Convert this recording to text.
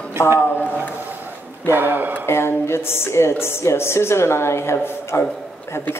You know, and it's you know, Susan and I have become.